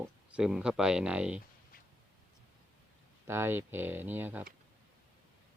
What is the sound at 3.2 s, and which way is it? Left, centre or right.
Speech, centre.